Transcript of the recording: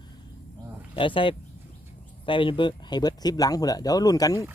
เดี๋ยวใส่ไปให้เบิด 10 หลังพู้นละ เดี๋ยวลุ้นกัน